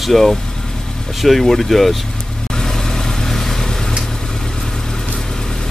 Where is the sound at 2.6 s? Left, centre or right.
Centre.